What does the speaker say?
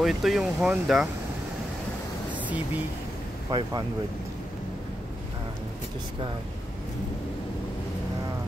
Ito yung Honda CB500. Ah, look at the sky. Ah.